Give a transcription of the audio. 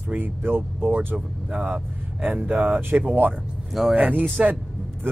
Three Billboards of and Shape of Water. Oh, yeah. And he said the